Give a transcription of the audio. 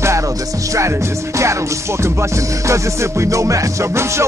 Battle this strategist, catalyst for combustion, cause you're simply no match. A rim show.